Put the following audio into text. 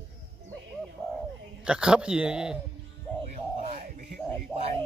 Chặt khớp gì? Bị không phải, bị bay.